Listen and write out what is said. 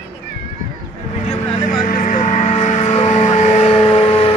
Video बना ले बाद में इसको।